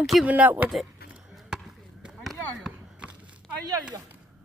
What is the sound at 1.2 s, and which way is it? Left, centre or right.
Chop, centre.